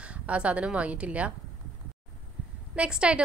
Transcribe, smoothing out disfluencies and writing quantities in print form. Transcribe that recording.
ആ സാധനം വാങ്ങിയിട്ടില്ല. നെക്സ്റ്റ് ആയിട്ട്.